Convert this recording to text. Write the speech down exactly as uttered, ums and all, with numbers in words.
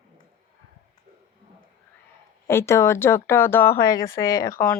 এই তো জগটাও দেওয়া হয়ে গেছে এখন।